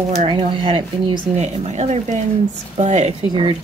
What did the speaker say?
I know I hadn't been using it in my other bins, but I figured